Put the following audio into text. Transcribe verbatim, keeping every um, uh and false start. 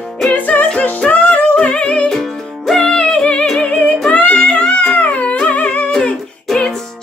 It's just a shot away. It's.